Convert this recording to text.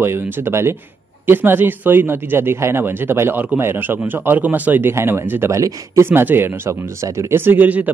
भयो भने चाहिँ तपाईले यसमा चाहिँ सही नतिजा देखाएन भने चाहिँ तपाईले अर्कोमा हेर्न सक्नुहुन्छ, अर्कोमा सही देखाएन भने चाहिँ तपाईले यसमा चाहिँ हेर्न सक्नुहुन्छ साथीहरु। यसै गरी चाहिँ।